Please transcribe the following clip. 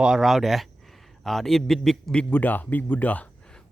All around there. It big, big, big Buddha, big Buddha.